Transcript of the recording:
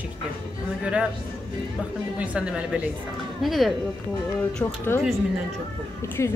Ona görə baxdım ki, bu insan deməli belə insandır. Nə qədər pul çoxdur? 200 mindən çox pul. 200.